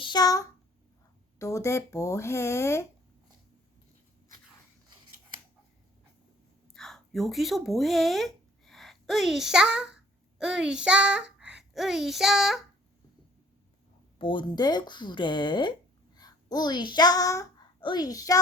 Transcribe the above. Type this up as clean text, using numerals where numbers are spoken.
으쌰, 너네 뭐해? 여기서 뭐해? 으이샤, 으이샤, 으이샤. 뭔데 그래? 으이샤, 으이샤.